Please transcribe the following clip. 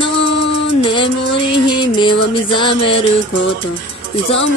の眠り姫は目覚めること。望む。